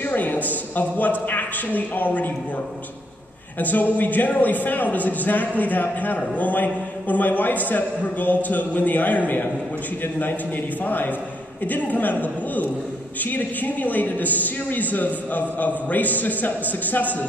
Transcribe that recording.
Experience of what's actually already worked. And so what we generally found is exactly that pattern. When my wife set her goal to win the Ironman, which she did in 1985, it didn't come out of the blue. She had accumulated a series of race successes.